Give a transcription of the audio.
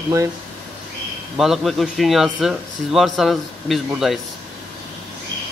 Unutmayın. Balık ve Kuş Dünyası. Siz varsanız biz buradayız.